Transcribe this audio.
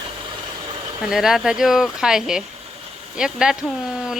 અને રાધા જો ખાય છે એક દાઠું.